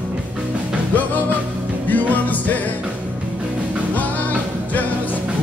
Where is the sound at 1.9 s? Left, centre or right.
Left.